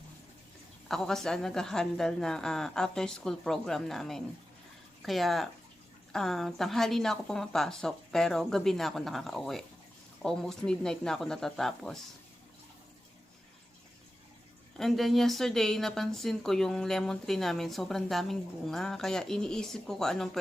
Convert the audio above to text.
Ako kasi ang nag-handle ng after school program namin. Kaya tanghali na ako pumapasok pero gabi na ako nakakauwi. Almost midnight na ako natatapos. And then yesterday, napansin ko yung lemon tree namin, sobrang daming bunga. Kaya iniisip ko kung anong